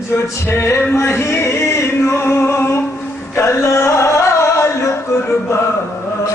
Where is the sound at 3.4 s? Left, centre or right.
Left.